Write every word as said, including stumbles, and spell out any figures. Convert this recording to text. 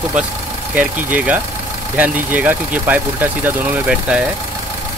को बस केयर कीजिएगा, ध्यान दीजिएगा, क्योंकि ये पाइप उल्टा सीधा दोनों में बैठता है।